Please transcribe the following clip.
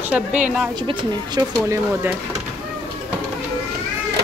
شابينه عجبتني. شوفوا les modèles.